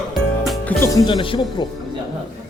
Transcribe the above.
급속 충전은 15%.